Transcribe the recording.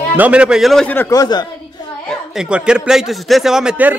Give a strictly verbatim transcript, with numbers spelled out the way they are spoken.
No, mire, pues yo le voy a decir una cosa. En cualquier pleito, si usted se va a meter,